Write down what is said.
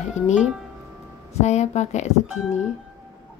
Ini saya pakai segini.